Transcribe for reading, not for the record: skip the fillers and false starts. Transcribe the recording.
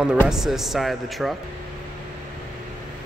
On the rest of this side of the truck.